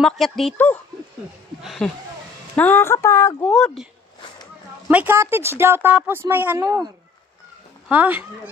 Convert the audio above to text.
Umakyat dito. Nakakapagod. May cottage daw tapos may ano. Ha?